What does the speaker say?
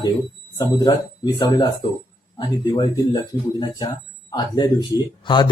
देव समुद्रात विसावलेला असतो आणि दिवाळीतील लक्ष्मीपूजनाच्या आदल्या दिवशी हा.